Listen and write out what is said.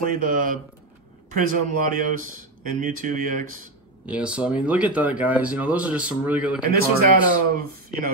The Prism, Latios, and Mewtwo EX. Yeah, so, I mean, look at that, guys. You know, those are just some really good looking cards. And this was out of, you know,